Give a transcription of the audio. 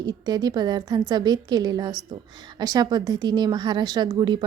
इत्यादी पदार्थांचा बेत केलेला असतो. अशा पद्धतीने महाराष्ट्रात गुढीपाडवा.